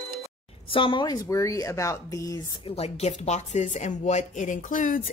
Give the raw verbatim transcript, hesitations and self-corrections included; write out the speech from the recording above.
So I'm always worried about these like gift boxes and what it includes.